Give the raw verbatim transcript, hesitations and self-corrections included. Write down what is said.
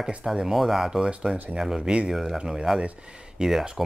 Que está de moda todo esto de enseñar los vídeos de las novedades y de las compras.